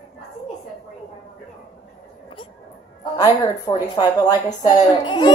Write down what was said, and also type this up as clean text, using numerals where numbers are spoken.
I think I said 45. I heard 45, but like I said,